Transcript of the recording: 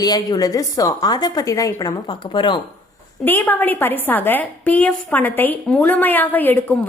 வெளியாகியுள்ளது. ஸோ அதை பத்தி தான் இப்போ நம்ம பார்க்க போறோம். தீபாவளி பரிசாக PF பணத்தை முழுமையாக எடுக்கும்.